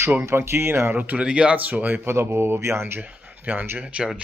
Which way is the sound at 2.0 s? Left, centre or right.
Right.